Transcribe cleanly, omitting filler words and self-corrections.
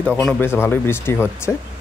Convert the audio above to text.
তখনও বেশ ভালোই বৃষ্টি হচ্ছে।